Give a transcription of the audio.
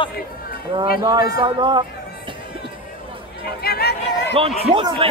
Yeah, nice like that. Go on, what?